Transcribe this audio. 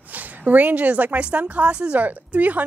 Ranges, like my STEM classes are 300.